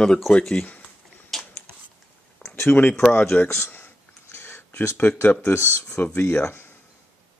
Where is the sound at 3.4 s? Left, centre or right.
Left.